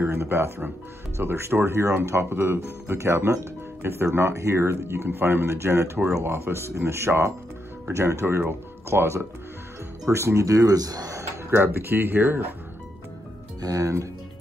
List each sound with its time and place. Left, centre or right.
0.0 s speech: right
11.5 s speech: right
13.6 s speech: right